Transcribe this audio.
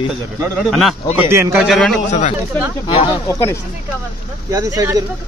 అన్న కొద్ది వెనక జరగండి. ఒక్క నిమిషం. అది సైడ్.